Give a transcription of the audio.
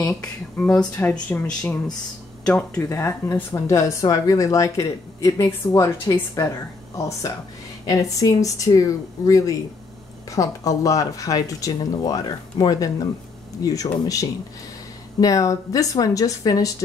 Most hydrogen machines don't do that, and this one does, so I really like it. It makes the water taste better also, and it seems to really pump a lot of hydrogen in the water, more than the usual machine. Now, this one just finished.